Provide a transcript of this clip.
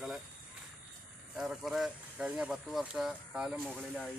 ഏറെക്കുറെ കഴിഞ്ഞ 10 വർഷ കാലം മുകളിലായി.